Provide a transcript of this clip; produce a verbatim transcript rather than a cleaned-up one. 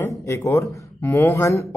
एक और, मोहन।